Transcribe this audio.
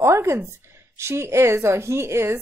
organs. She is or he is.